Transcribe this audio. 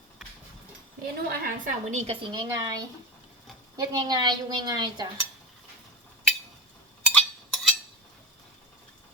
เมนูอาหารเช้ามื้อนี้ก็สิง่ายๆเฮ็ดง่ายๆอยู่ง่ายๆจ้ะ